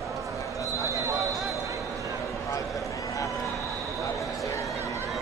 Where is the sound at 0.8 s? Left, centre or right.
Right.